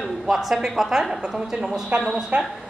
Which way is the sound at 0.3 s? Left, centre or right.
Centre.